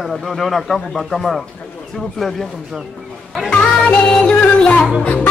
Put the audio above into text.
Then wuna come for back camera. S'il vous plaît, viens comme ça. Alléluia.